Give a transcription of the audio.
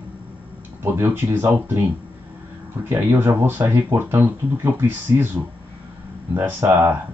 poder utilizar o trim, porque aí eu já vou sair recortando tudo que eu preciso nessa.